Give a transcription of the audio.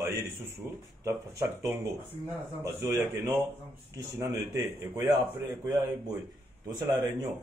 Baye lisusu chaque tongo, bazoya ke non, kisi nano ete ekoya après, ekoya boye, tosala réunion.